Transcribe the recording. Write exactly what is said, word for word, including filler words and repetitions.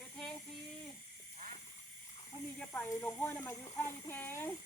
เทงพี่ พรุ่งนี้จะไปลงห้วยนะมาอยู่ท่าอยู่เทง